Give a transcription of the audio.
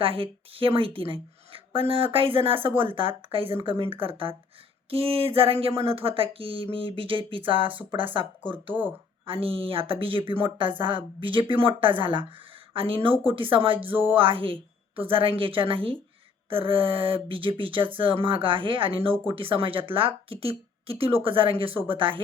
आहेत हे माहिती नाही. पण काही जण असं बोलतात, काही जण कमेंट करतात की जरांगे म्हणत होता की मी BJPचा सुपडा साफ करतो आणि आता BJP मोठा झाला आणि 9 कोटी समाज जो आहे तो जरांगेच्या नाही तर BJPच्याच मागं आहे आणि 9 कोटी समाजातला किती किती लोक जरांगेसोबत आहेत.